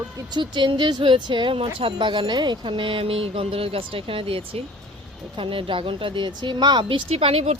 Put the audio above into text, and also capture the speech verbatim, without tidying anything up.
কিছু চেঞ্জেস হয়েছে আমার ছাদ বাগানে। এখানে আমি গন্ধরাজ গাছটা এখানে দিয়েছি, এখানে ড্রাগনটা দিয়েছি। মা, বৃষ্টি পানি পড়ছে।